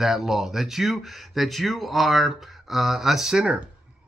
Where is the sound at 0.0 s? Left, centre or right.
Centre.